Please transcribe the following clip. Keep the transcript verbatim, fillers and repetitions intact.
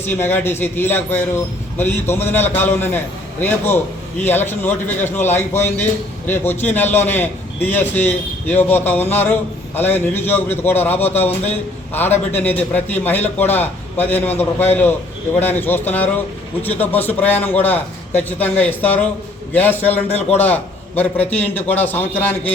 Mega DSC తీయలేకపోయారు. మరి ఈ తొమ్మిది నెలల కాలంలోనే రేపు ఈ ఎలక్షన్ నోటిఫికేషన్ వల్ల ఆగిపోయింది. రేపు వచ్చే నెలలోనే డిఎస్సి ఇవ్వబోతా ఉన్నారు. అలాగే నిరుద్యోగ భృతి కూడా రాబోతా ఉంది. ఆడబిడ్డ అనేది ప్రతి మహిళకు కూడా పదిహేను వందల రూపాయలు ఇవ్వడానికి చూస్తున్నారు. ఉచిత బస్సు ప్రయాణం కూడా ఖచ్చితంగా ఇస్తారు. గ్యాస్ సిలిండర్లు కూడా మరి ప్రతి ఇంటికి కూడా సంవత్సరానికి.